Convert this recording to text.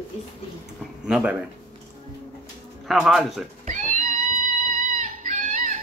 No, baby. How hot is it?